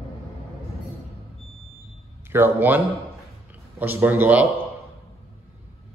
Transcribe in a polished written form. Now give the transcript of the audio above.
Here at 1, watch the button go out.